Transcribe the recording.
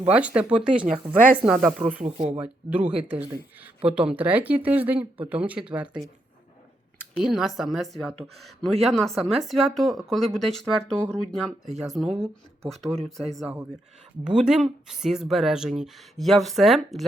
Бачите, по тижнях весь треба прослуховувати. Другий тиждень, потім третій тиждень, потім четвертий. І на саме свято. Ну, я на саме свято, коли буде 4 грудня, я знову повторю цей заговір. Будем всі збережені. Я все для.